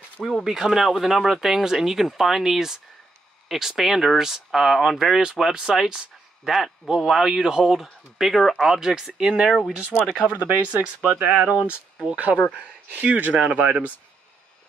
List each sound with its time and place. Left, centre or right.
0.2 s speech: centre
9.9 s speech: right